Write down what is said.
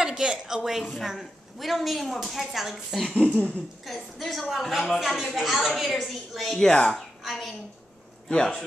Got to get away from. We don't need any more pets, Alex. Because there's a lot of lakes down there, but alligators eat lakes. Yeah. I mean. Yeah.